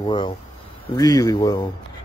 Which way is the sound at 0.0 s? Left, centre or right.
Centre.